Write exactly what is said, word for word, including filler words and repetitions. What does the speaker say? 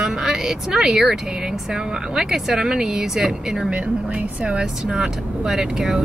Um, I, it's not irritating, so like I said, I'm gonna use it intermittently so as to not let it go.